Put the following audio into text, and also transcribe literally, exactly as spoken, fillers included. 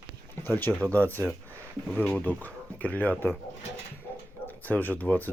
Далі градація виводок крилята. Це вже двадцять.